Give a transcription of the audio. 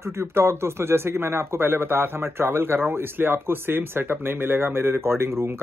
To tube talk दोस्तों, जैसे कि मैंने आपको पहले बताया था मैं ट्रैवल कर रहा हूँ, इसलिए आपको सेम सेटअप नहीं मिलेगा मेरे रिकॉर्डिंग रूम।